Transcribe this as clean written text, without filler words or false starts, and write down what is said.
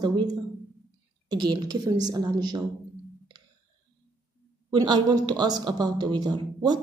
The weather? Again, كيف بنسأل عن الجو؟ When I want to ask about the weather, what